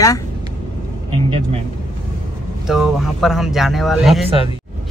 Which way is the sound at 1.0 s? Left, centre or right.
Centre.